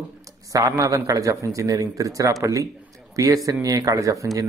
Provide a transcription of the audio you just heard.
Saranathan College of Engineering Tiruchirappalli, PSNA College of Engineering.